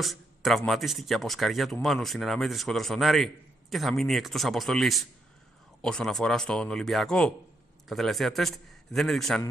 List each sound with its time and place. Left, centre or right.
0.0 s speech: centre